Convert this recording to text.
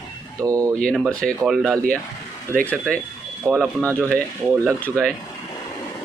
तो ये नंबर से कॉल डाल दिया। तो देख सकते हैं कॉल अपना जो है वो लग चुका है।